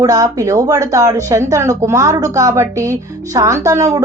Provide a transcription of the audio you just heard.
కూడా పిలువబడతాడు. శంతనుడు కుమారుడు కాబట్టి శాంతనుడు.